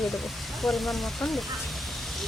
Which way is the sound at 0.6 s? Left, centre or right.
Centre.